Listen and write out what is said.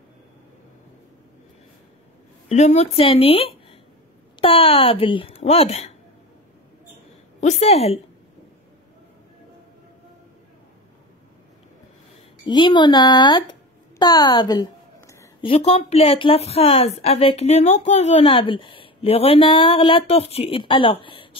Le mot الثاني table، واضح وسهل. Limonade, table. Je complète la phrase avec le mot convenable. Le renard, la tortue. Alors,